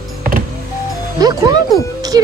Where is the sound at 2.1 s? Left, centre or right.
Centre.